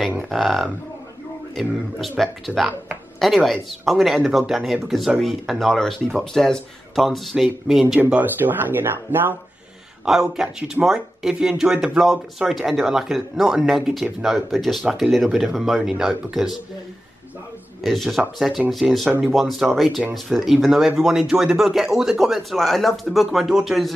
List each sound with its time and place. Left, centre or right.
0.3 s speech: centre
8.1 s speech: right
10.3 s speech: centre
17.8 s speech: centre